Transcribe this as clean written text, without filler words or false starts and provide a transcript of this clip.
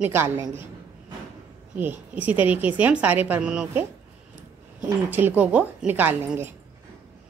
निकाल लेंगे। ये इसी तरीके से हम सारे परवलों के इन छिलकों को निकाल लेंगे।